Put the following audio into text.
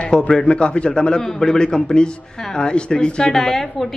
Corporate में काफ़ी चलता है, मतलब बड़ी बड़ी कंपनीज इस तरह की चीज़ें। डाया है।